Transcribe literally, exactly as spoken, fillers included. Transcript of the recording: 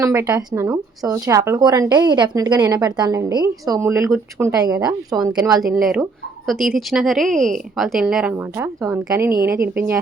అన్నం పెట్టేస్తున్నాను. సో చేపల కూర అంటే డెఫినెట్గా నేనే పెడతానులేండి. సో ముళ్ళులు గుచ్చుకుంటాయి కదా, సో అందుకని వాళ్ళు తినలేరు. సో తీసిచ్చినా సరే వాళ్ళు తినలేరు అనమాట. సో అందుకని నేనే తినిపించేస్తాను.